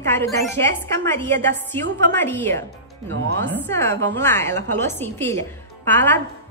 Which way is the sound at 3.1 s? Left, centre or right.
Right.